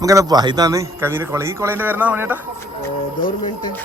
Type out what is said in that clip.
നമുക്കെന്നാ ഇതാണ് കവിന്റെ കോളേജ്. ഈ കോളേജിന്റെ വരുന്ന മണിയേട്ടാ? ഗവൺമെന്റ്.